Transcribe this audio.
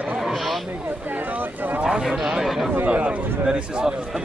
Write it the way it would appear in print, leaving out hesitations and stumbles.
Dari sesuatu.